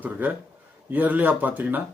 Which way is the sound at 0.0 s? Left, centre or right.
Right.